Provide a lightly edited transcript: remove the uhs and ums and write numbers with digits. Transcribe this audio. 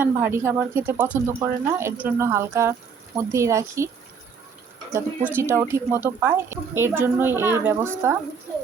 ভারী খাবার খেতে পছন্দ করে না, এর জন্য হালকা মধ্যেই রাখি, যাতে পুষ্টিটাও ঠিক মতো পায়। এর জন্যই এই ব্যবস্থা।